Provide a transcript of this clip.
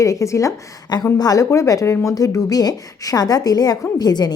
রেখেছিলাম। এখন ভালো করে ব্যাটারের মধ্যে ডুবিয়ে সাদা তেলে এখন ভেজে নিই।